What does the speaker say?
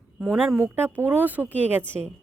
মোনার মুখটা পুরো শুকিয়ে গেছে।